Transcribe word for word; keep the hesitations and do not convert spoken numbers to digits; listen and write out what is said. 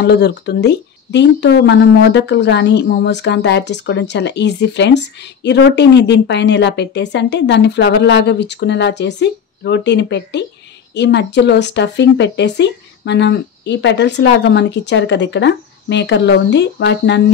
లో దొరుకుతుంది. దీంతో మనం మోదకులు కానీ మోమోస్ కానీ తయారు చేసుకోవడం చాలా ఈజీ ఫ్రెండ్స్. ఈ రోటీని దీనిపైన ఇలా పెట్టేసి, అంటే దాన్ని ఫ్లవర్ లాగా విచ్చుకునేలా చేసి రోటీని పెట్టి ఈ మధ్యలో స్టఫింగ్ పెట్టేసి మనం ఈ పెటల్స్ లాగా మనకి ఇచ్చారు కదా, ఇక్కడ మేకర్లో ఉంది, వాటిని అన్ని.